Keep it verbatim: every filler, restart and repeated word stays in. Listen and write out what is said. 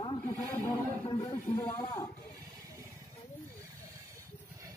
Kishore Guru Pundrai Chhindwara.